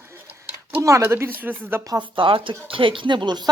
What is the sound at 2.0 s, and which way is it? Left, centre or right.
Speech, right.